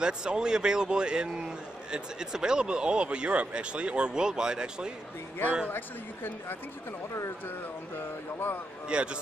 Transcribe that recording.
That's only available in, it's available all over Europe actually, or worldwide actually. Yeah, well actually you can, I think you can order it on the Jolla. Yeah, just